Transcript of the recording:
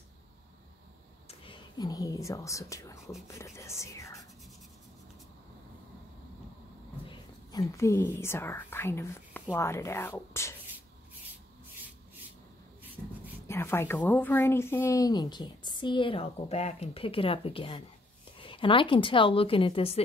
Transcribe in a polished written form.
And he's also doing a little bit of this here. And these are kind of blotted out. And if I go over anything and can't see it, I'll go back and pick it up again. And I can tell looking at this that